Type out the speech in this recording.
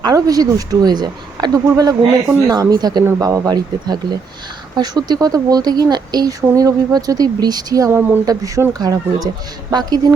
আরও বেশি দুষ্টু হয়ে যায়। আর দুপুরবেলা ঘুমের কোনো নামই থাকে না ওর বাবা বাড়িতে থাকলে। আর সত্যি কথা বলতে কি না, এই শনি রবিবার যদি বৃষ্টি, আমার মনটা ভীষণ খারাপ হয়ে যায়। বাকি দিন।